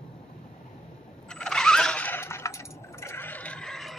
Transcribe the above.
(no speech)